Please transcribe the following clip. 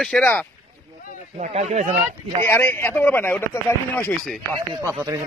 সেরা। না, কালকে হয়েছে না। আরে এত বড় পায় না, ওটা 4-3 মাস হয়েছে। 5 5।